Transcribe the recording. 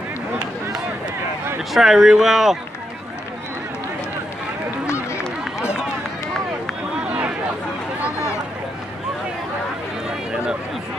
Good try, Rewell. Man up.